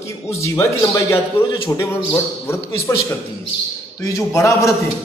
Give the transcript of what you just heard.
कि उस जीवा की लंबाई ज्ञात करो जो छोटे वृत्त को स्पर्श करती है। तो ये जो बड़ा वृत्त है।